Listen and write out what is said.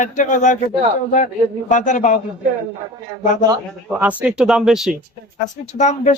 60 টাকা যায়, 70 টাকা যায়, বাজারে বাজার। তো আজকে একটু দাম বেশি। আজকে একটু দাম বেশি।